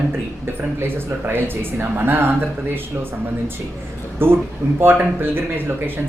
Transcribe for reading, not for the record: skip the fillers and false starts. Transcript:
Country different ప్లేసెస్లో trial చేసిన మన ఆంధ్రప్రదేశ్లో సంబంధించి 2 important pilgrimage locations.